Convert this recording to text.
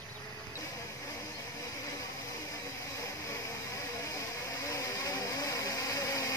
(no speech)